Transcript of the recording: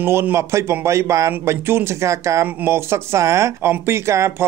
នួន28បានបញ្ជូនសិក្ខាកាមមកសិក្សាអំពីការផ